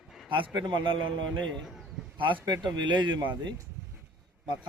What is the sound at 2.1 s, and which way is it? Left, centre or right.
Speech, right.